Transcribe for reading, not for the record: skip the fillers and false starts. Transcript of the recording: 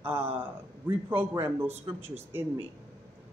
reprogrammed those scriptures in me.